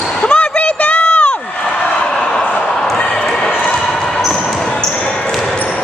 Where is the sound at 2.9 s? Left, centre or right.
Centre.